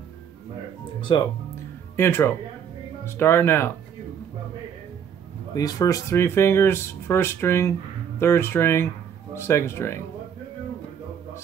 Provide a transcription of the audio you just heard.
So, intro, starting out. These first three fingers, first string, third string, second string.